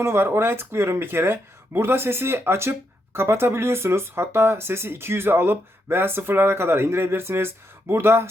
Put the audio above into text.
Var. Oraya tıklıyorum bir kere. Burada sesi açıp kapatabiliyorsunuz. Hatta sesi 200'e alıp veya sıfırlara kadar indirebilirsiniz. Burada.